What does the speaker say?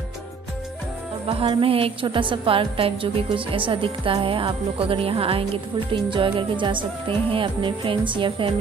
और बाहर में है एक छोटा सा पार्क टाइप जो कि कुछ ऐसा दिखता है। आप लोग अगर यहाँ आएंगे तो full to enjoy करके जा सकते हैं अपने फ्रेंड्स या फैमिली।